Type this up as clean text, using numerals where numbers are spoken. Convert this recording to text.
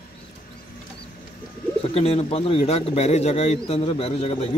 Second ಏನಪ್ಪ ಅಂದ್ರೆ ಇಡಾಕ ಬೇರೆ ಜಾಗ ಇತ್ತಂದ್ರೆ ಬೇರೆ ಜಾಗದಾಗ.